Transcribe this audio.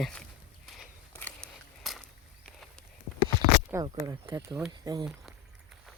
કામ કરવાનું થતું હોય કંઈ.